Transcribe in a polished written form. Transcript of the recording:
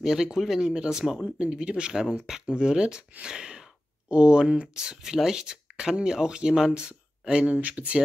Wäre cool, wenn ihr mir das mal unten in die Videobeschreibung packen würdet. Und vielleicht kann mir auch jemand einen speziellen